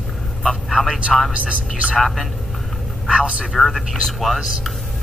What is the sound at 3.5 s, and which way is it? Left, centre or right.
Speech, centre.